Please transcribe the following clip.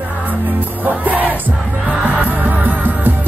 Ποτέ ξανά.